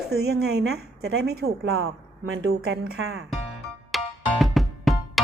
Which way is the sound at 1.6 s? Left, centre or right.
Right.